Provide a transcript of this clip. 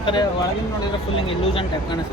ಒಳಗಿನ ನೋಡಿದ್ರೆ ಫುಲ್ ಹಿಂಗೆ ಇಲ್ಲೂಷನ್ ಟೈಪ್ ಕಾಣಿಸ್ತದೆ.